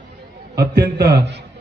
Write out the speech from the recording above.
ಅತ್ಯಂತ.